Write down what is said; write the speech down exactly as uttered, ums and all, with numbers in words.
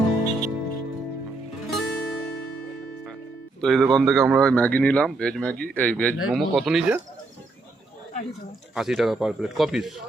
তো এই দোকান থেকে আমরা ম্যাগি নিলাম, ভেজ ম্যাগি, এই ভেজ মোমো। কত নিচে? আশি টাকা পার প্লেট। ক পিস?